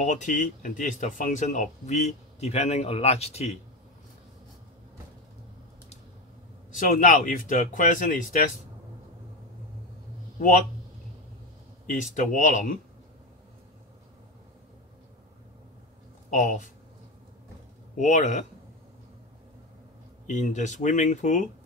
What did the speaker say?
T, and this is the function of V depending on large T. So now if the question is that what is the volume of water in the swimming pool?